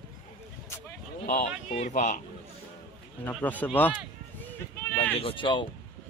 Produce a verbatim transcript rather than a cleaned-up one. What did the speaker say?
O, kurwa. No proszę, bo. Będzie go ciął.